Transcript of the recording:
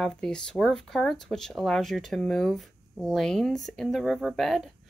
Have the swerve carts, which allows you to move lanes in the riverbed.